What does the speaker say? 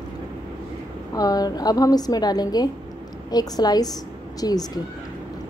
और अब हम इसमें डालेंगे एक स्लाइस चीज़ की।